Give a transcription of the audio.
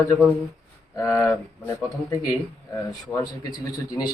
যখন মানে প্রথম থেকেই সোহান স্যার কিছু কিছু জিনিস।